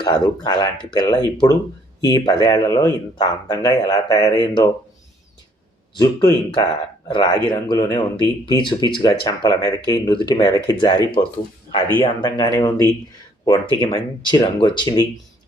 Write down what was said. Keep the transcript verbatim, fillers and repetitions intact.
కాదు. అలాంటి పిల్ల ఇప్పుడు ఈ పదేళ్లలో ఇంత అందంగా ఎలా తయారైందో. జుట్టు ఇంకా రాగి రంగులోనే ఉంది. పీచు పీచుగా చెంపల మీదకి నుదుటి మీదకి జారిపోతూ అది అందంగానే ఉంది. ఒంటికి మంచి రంగు వచ్చింది.